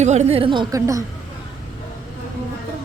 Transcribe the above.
ഒരുപാട് നേരം നോക്കണ്ട.